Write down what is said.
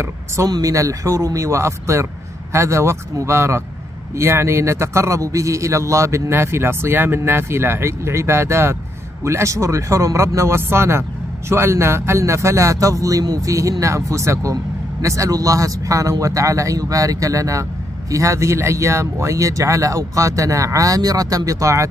صم من الحرم وأفطر. هذا وقت مبارك، يعني نتقرب به إلى الله بالنافلة، صيام النافلة، العبادات. والأشهر الحرم ربنا وصانا، شو قالنا؟ قالنا فلا تظلموا فيهن أنفسكم. نسأل الله سبحانه وتعالى أن يبارك لنا في هذه الأيام وأن يجعل أوقاتنا عامرة بطاعته.